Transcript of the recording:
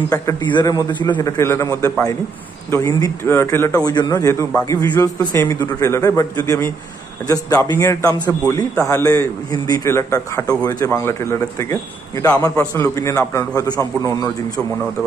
ইম্প্যাক্টটা টিজারের মধ্যে ছিল সেটা ট্রেলারের মধ্যে পাইনি। তো হিন্দি ট্রেলারটা ওই জন্য, যেহেতু বাকি ভিজুয়ালস তো সেমই দুটো ট্রেলারে, বাট যদি আমি জাস্ট ডাবিং এর টার্মসে বলি তাহলে হিন্দি ট্রেলারটা খাটো হয়েছে বাংলা ট্রেলারের থেকে। এটা আমার পার্সোনাল ওপিনিয়ন, আপনার হয়তো সম্পূর্ণ অন্য জিনিসও মনে হতে পারে।